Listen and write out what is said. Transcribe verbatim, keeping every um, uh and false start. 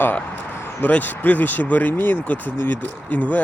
До речі, прізвище Веремієнко — це від інвестора.